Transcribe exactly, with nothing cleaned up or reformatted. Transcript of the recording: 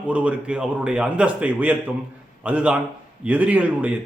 ஒருவருக்கு அவருடைய அந்தஸ்தை உயர்த்தும். அதுதான் எதிரிகளுடைய.